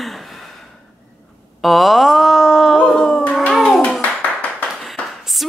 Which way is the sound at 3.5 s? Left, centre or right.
Centre.